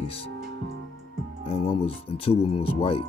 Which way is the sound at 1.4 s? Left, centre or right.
Left.